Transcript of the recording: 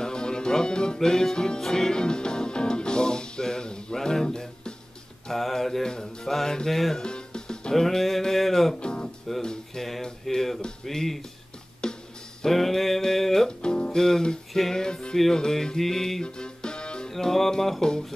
When I'm rocking the place with you, we'll be bumping and grinding, hiding and finding, turning it up 'cause we can't hear the beat, turning it up 'cause we can't feel the heat. And all my hopes.